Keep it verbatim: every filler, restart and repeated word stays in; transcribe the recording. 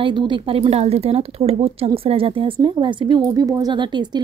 दूध एक बारी में डाल देते हैं ना तो थोड़े बहुत चंक्स रह जाते हैं इसमें, वैसे भी वो भी बहुत ज़्यादा टेस्टी।